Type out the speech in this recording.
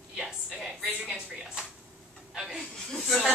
Yes. Okay. Raise your hands for yes. Okay. So.